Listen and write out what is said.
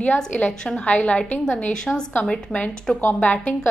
India's election highlighting the nation's commitment to combating